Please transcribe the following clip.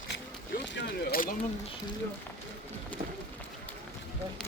Yok yani adamın şeyi yok.